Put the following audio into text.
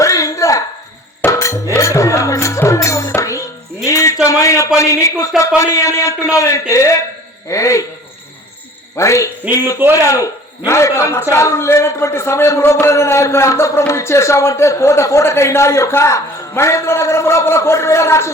ఇంద్ర, నీచమైన పని, నికృష్ట పని అని అంటున్నావంటే? ఏయ్, మరి నిన్ను కోరాను. నా యొక్క పట్టాలు లేనటువంటి సమయం లోపల నా యొక్క అంతఃపురము ఇచ్చేసావంటే కోట కోటకైనా ఈ యొక్క మహేంద్ర నగరం లోపల కోటి వేల రాక్షసు.